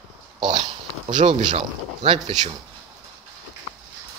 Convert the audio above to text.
О, уже убежал. Знаете почему?